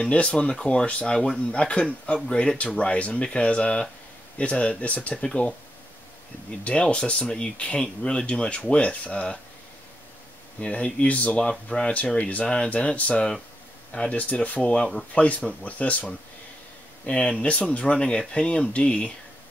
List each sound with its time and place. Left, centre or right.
0.0 s speech: left
6.6 s speech: left
10.6 s speech: left
14.6 s speech: centre